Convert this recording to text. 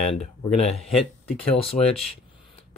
And we're gonna hit the kill switch.